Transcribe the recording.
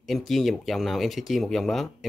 Em chiên về một dòng nào em sẽ chiên một dòng đó. Em.